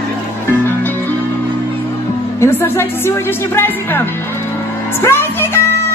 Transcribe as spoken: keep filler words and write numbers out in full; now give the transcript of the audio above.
И наслаждайтесь сегодняшним праздником! С праздником!